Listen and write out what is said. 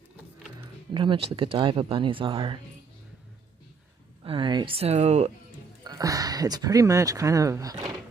I wonder how much the Godiva bunnies are. Alright, so it's pretty much kind of